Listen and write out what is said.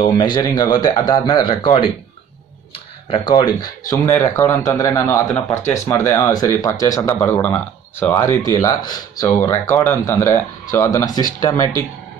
Measuring ಆಗುತ್ತೆ. ಅದಾದಮೇಲೆ recording. ಸುಮ್ಮನೆ ರೆಕಾರ್ಡ್ ಅಂತಂದರೆ ನಾನು ಅದನ್ನು ಪರ್ಚೇಸ್ ಮಾಡಿದೆ, ಸರಿ ಪರ್ಚೇಸ್ ಅಂತ ಬರೆದ್ಬಿಡೋಣ, ಸೊ ಆ ರೀತಿ ಇಲ್ಲ. ಸೊ ರೆಕಾರ್ಡ್ ಅಂತಂದರೆ ಸೊ ಅದನ್ನು ಸಿಸ್ಟಮೆಟಿಕ್.